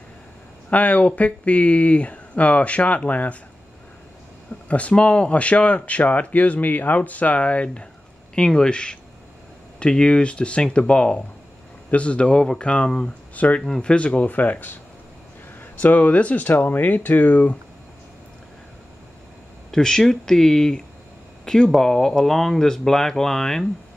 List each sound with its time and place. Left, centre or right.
0.7 s speech: left
4.6 s speech: left
13.3 s speech: left
13.6 s speech: centre; by 14.8 s left
15.8 s speech: left
16.4 s speech: left
19.7 s speech: centre